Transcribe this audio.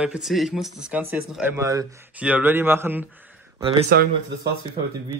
Mein PC, ich muss das Ganze jetzt noch einmal hier ready machen. Und dann würde ich sagen, Leute, das war's auf jeden Fall mit dem Video.